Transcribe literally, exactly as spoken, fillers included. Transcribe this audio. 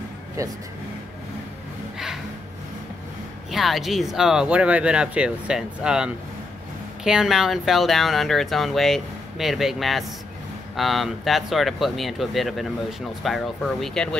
Just, yeah, geez, oh, what have I been up to since? Um, Can Mountain fell down under its own weight, made a big mess. Um, that sort of put me into a bit of an emotional spiral for a weekend, which